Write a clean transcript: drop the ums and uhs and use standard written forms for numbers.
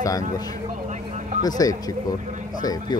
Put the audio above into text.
Szángos. De szép csikó. Szép, jó.